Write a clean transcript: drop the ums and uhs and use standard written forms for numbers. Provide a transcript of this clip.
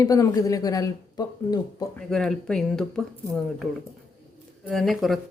ഇപ്പോൾ നമുക്കിതിലേക്ക് ഒരല്പം ഉപ്പ്, ഒരല്പം ഇന്ദുപ്പ് നമുക്ക് ഇട്ട് കൊടുക്കാം. അതുപോലെ തന്നെ.